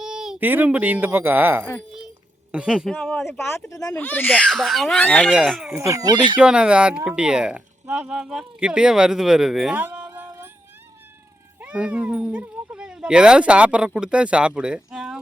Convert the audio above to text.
திரும்புடி இந்த பக்கம். அவன் அதை பார்த்துட்டு தான் நின்னுட்டு இருந்தேன். அவன் அத இப்ப பிடிக்கும் அந்த ஆட்டுக்குட்டிய. வா வா வா. கிட்டயே வருது வருது. வா வா வா வா. ஏதாவது சாப்பிட்ற கொடுத்தா சாப்பிடு.